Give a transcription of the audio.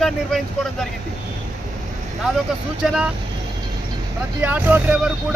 నిర్వహించుకోవడం జరిగింది. నాదొక సూచన, ప్రతి ఆటో డ్రైవర్ కూడా.